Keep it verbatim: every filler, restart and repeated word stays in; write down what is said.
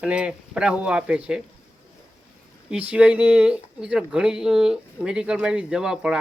અને પ્રાહુઓ આપે છે. એ સિવાયની મિત્રો ઘણી મેડિકલમાં એવી દવા પણ.